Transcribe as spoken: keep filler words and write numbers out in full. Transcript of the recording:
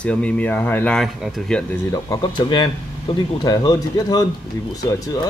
Xiaomi Mi A hai Lite đang thực hiện tại di động cao cấp chấm vn. Thông tin cụ thể hơn, chi tiết hơn, dịch vụ sửa chữa.